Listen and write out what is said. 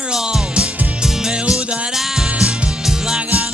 Roll me udara. Lagano.